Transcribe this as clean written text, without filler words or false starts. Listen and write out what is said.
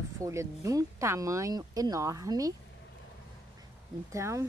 Folha de um tamanho enorme. Então,